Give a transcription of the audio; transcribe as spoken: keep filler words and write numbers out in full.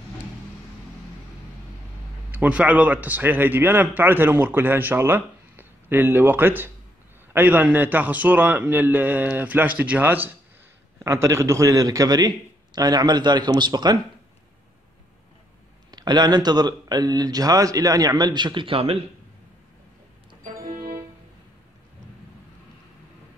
ونفعل وضع التصحيح ال ADB. أنا فعلت هالأمور كلها ان شاء الله للوقت. أيضا تاخذ صورة من فلاشة الجهاز عن طريق الدخول إلى ال recovery، أنا عملت ذلك مسبقا. الآن ننتظر الجهاز إلى ان يعمل بشكل كامل.